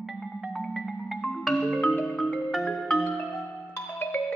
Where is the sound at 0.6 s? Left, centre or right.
Centre.